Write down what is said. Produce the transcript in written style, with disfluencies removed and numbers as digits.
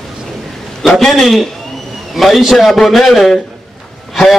Lakini maisha ya Bonele.